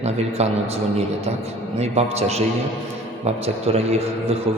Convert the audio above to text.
Na Wielkanoc dzwonili, tak? No i babcia żyje, babcia, która ich wychowała.